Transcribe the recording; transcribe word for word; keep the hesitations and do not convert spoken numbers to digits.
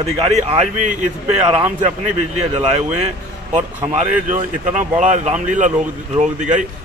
अधिकारी आज भी इस पे आराम से अपनी बिजलियां जलाए हुए हैं और हमारे जो इतना बड़ा रामलीला रोक रोक दी गई।